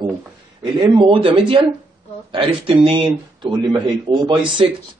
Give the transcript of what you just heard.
O. ال MO ده median؟ عرفت منين؟ تقول لي ما هي ال O bisect.